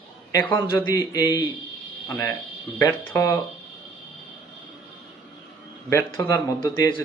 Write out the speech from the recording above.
এখন যদি এই মানে ব্যর্থতার মধ্য দিয়ে।